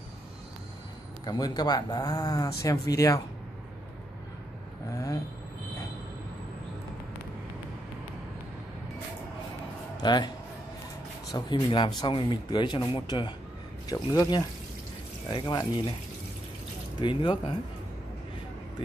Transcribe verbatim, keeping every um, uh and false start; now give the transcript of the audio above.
Cảm ơn các bạn đã xem video. Đấy. Đây, sau khi mình làm xong thì mình tưới cho nó một chậu nước nhé. Đấy các bạn nhìn này, tưới nước đấy.